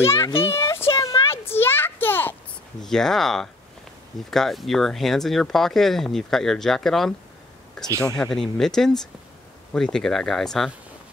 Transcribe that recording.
Windy. My jacket. Yeah. You've got your hands in your pocket and you've got your jacket on because we don't have any mittens. What do you think of that, guys, huh?